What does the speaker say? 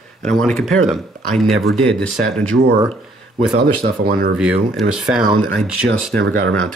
And I wanted to compare them. I never did. This sat in a drawer with other stuff I wanted to review, and it was found, and I just never got around to